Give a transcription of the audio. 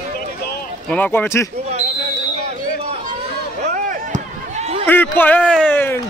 မမကွၢ်မ့ၢ်ထံ ပှၤ